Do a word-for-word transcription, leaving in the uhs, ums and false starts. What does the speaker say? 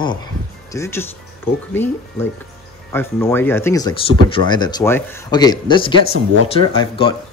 Oh, did it just poke me? Like, I have no idea. I think it's like super dry, that's why. Okay, let's get some water. I've got